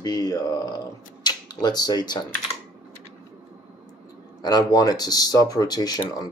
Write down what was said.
Be, let's say 10. And I want it to stop rotation on